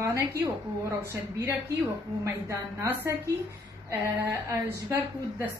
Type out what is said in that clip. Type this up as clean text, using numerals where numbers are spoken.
Vanekî, wekû rewşenbîrekî, wekû meydannasekî ji ber ku.